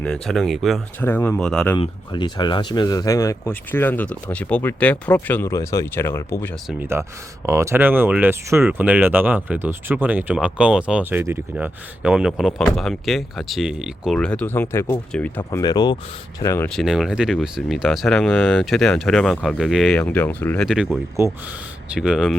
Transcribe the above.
있는 차량이고요. 차량은 뭐 나름 관리 잘 하시면서 사용했고 17년도 당시 뽑을 때 풀옵션으로 해서 이 차량을 뽑으셨습니다. 차량은 원래 수출 보내려다가 그래도 수출 보내기 좀 아까워서 저희들이 그냥 영업용 번호판과 함께 같이 입고를 해둔 상태고 지금 위탁 판매로 차량을 진행을 해드리고 있습니다. 차량은 최대한 저렴한 가격에 양도양수를 해드리고 있고 지금.